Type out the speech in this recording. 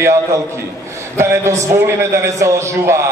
Пријателки, да не дозволиме да не залажуваат.